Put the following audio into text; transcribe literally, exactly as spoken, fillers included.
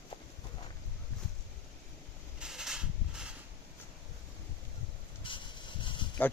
А.